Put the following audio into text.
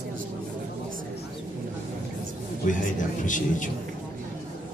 We highly appreciate you.